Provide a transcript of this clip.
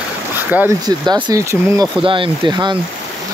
ښکاري چې داسې چې مونږ خدا امتحان.